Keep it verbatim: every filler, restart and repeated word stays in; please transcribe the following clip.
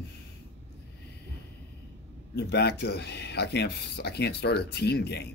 You're back to I can't I can't start a team game.